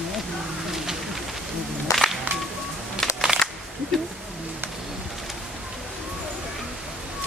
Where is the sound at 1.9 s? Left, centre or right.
Left.